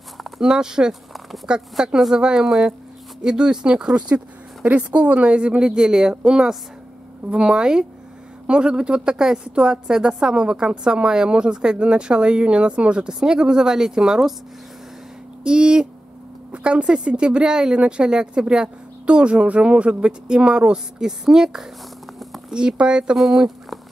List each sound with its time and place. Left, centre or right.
0.4 s a woman's voice: centre
4.6 s a woman's voice: right; by 14.3 s centre
15.4 s a woman's voice: right
22.5 s a woman's voice: right
23.1 s speech: centre